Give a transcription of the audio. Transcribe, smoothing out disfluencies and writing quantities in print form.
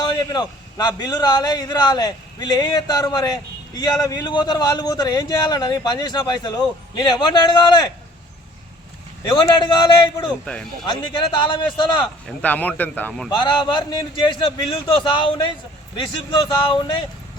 చెప్పినావు. నా బిల్లు రాలే, ఇది రాలే. వీళ్ళు ఏం చేస్తారు మరి? ఇవాళ వీళ్ళు పోతారు, వాళ్ళు పోతారు. ఏం చేయాలన్నా నేను పనిచేసిన పైసలు నేను ఎవరిని అడగాలి? ఎవరిని అడగాలి ఇప్పుడు? అందుకనే తాళం వేస్తానా. ఎంత అమౌంట్? ఎంత అమౌంట్? బరాబర్ నేను చేసిన బిల్లులతో సహా ఉన్నాయి, రిసిప్ట్తో సహా ఉన్నాయి.